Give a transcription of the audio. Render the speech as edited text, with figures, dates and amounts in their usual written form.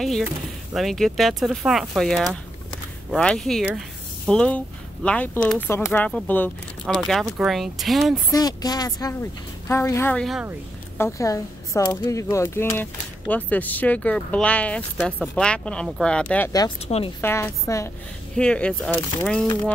Here. Let me get that to the front for y'all. Right here. Blue, light blue. So I'm gonna grab a blue. I'm gonna grab a green. 10 cent, guys. Hurry, hurry, hurry, hurry. Okay, so here you go again. What's this? Sugar Blast. That's a black one. I'm gonna grab that. That's 25 cents. Here is a green one.